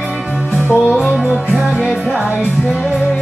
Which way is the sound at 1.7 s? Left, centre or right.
Centre.